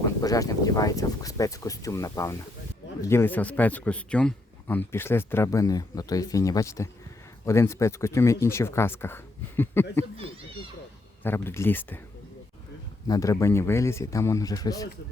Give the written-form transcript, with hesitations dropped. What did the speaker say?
Он пожежник вдівається в спецкостюм, напевно. Вділися в спецкостюм, он пішли з драбиною до тої фіні, бачите? Один в спецкостюмі, інший в касках. Зараз будуть лізти. На драбині виліз, і там он вже щось.